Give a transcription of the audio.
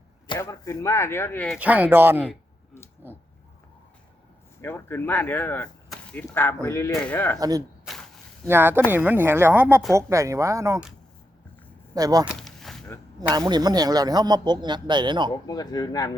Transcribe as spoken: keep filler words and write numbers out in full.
เดี๋ยวมันขึ้นมาเดี๋ยวเดี๋ยว ช่างดอน เดี๋ยวมันขึ้นมาเดี๋ยวติดตามไปเรื่อยๆเด้อ อันนี้หญ้าตัวนี้มันแห้งแล้วเฮามาปกได้นี่วะเนาะได้บ่หญ้าหมู่นี้มันแห้งแล้วนี่เฮามาปกหญ้าได้เลยเนาะ ผมมันก็ถือน้ำ